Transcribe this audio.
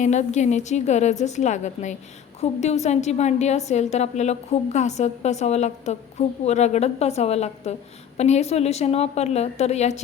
मेहनत घेण्याची गरजच लागत नाही. खूप दिवसांची भांडी असेल तर आपल्याला खूप घासत बसावं लागतं, खूप रगडत बसावं लागतं, पण हे सोल्युशन वापरलं तर याची.